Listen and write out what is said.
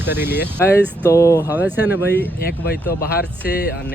કરી લઈએ. ગાઈસ, તો હવે છે ને ભાઈ, એક ભાઈ તો બહાર છે અને.